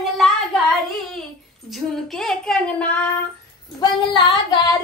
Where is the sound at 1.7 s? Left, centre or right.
Centre.